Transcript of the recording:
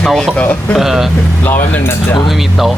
โต๊ะเออ รอแป๊บนึงนะจ๊ะ กูไม่มีโต๊ะ